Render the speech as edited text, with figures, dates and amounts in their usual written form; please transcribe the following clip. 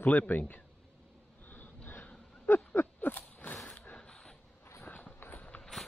Flipping.